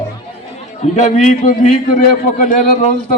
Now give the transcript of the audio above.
ఇక మీకు రేపు ఒక నెల రోజుల.